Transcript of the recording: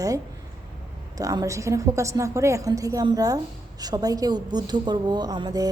তো আমরা সেখানে ফোকাস না করে এখন থেকে আমরা সবাইকে উদ্বুদ্ধ করব আমাদের।